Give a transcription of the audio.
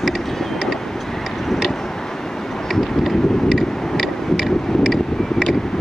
(no speech)